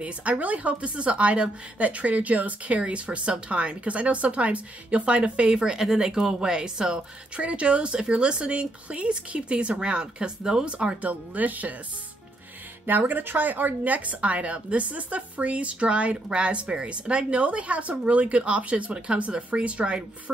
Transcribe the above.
I really hope this is an item that Trader Joe's carries for some time, because I know sometimes you'll find a favorite and then they go away. So Trader Joe's, if you're listening, please keep these around because those are delicious. Now we're going to try our next item. This is the freeze-dried raspberries. And I know they have some really good options when it comes to the freeze-dried